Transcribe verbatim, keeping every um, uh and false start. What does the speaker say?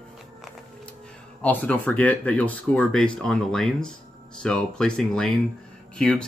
Also, don't forget that you'll score based on the lanes. So placing lane cubes.